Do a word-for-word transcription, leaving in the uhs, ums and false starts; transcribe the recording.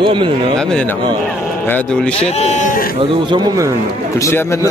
من هنا. من هنا. هادو اللي شاد؟ هادو هما من هنا. كلشي من.